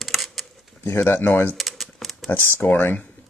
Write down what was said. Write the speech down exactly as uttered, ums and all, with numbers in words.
You hear that noise? That's scoring.